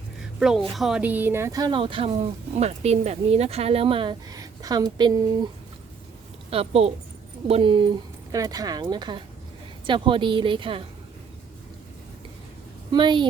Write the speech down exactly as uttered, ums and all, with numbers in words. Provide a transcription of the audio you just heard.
โปร่งพอดีนะ ถ้าเราทำหมักดินแบบนี้นะคะ แล้วมาทำเป็น โปะบนกระถางนะคะ จะพอดีเลยค่ะ ไม่